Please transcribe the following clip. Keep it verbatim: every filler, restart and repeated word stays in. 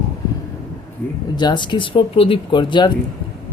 কি? Justice for প্রদীপ কর, যার। কি?